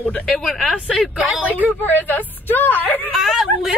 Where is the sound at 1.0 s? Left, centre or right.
Centre.